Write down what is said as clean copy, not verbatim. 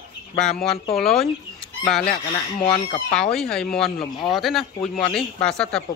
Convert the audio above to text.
បាទ មាន់ប៉ូឡូញ បាទ លក្ខណៈមាន់កប៉ោយ ហើយមាន់លំអទេណា ពូជមាន់នេះ បាទ សិតតែ។